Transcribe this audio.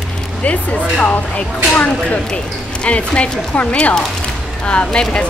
This is called a corn cookie, and it's made from cornmeal. Maybe it has